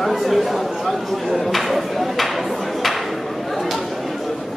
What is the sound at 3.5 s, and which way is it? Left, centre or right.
Chatter, centre.